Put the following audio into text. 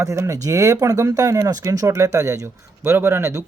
તમને જે પણ ગમતા હોય ને એનો સ્ક્રીનશોટ લેતા જાજો, બરોબર? અને.